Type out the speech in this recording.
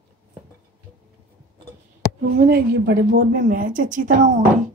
तो मैंने ये बड़े बोल में मैच अच्छी तरह होगी।